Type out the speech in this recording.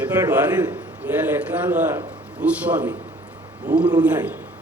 చెప్పాడు, వారి వేల ఎకరాల భూస్వామి, భూములు ఉన్నాయి.